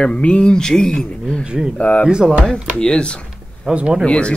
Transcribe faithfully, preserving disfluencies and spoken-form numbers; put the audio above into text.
Mean Gene. Mean Gene. Um, He's alive? He is. I was wondering. He is.